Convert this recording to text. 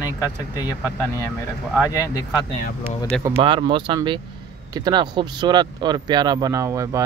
नहीं कर सकते ये पता नहीं है मेरे को। आ जाएं, दिखाते हैं आप लोगों को। देखो बाहर मौसम भी कितना खूबसूरत और प्यारा बना हुआ है।